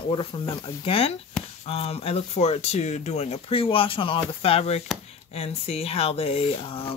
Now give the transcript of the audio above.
Order from them again. I look forward to doing a pre-wash on all the fabric and see how they